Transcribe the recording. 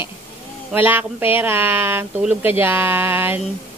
Wala akong pera. Tulog ka dyan.